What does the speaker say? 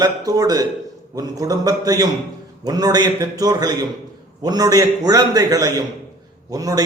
நலத்தோடு உன் குடும்பத்தையும் உன்னுடைய பெற்றோர்களையும் உன்னுடைய குழந்தைகளையும் உன்னுடைய